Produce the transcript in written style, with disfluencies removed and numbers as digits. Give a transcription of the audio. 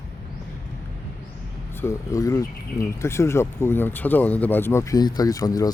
그래서 여기를 택시를 잡고 그냥 찾아왔는데 마지막 비행기 타기 전이라서.